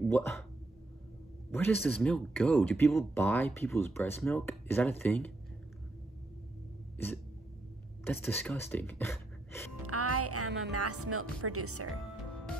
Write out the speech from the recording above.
What? Where does this milk go? Do people buy people's breast milk? Is that a thing? That's disgusting. I am a mass milk producer.